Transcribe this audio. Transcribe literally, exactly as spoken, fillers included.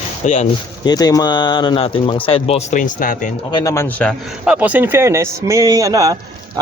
Ayan, ito yung mga ano natin, mga side ball strains natin. Okay naman siya. Tapos in fairness, may ano ah,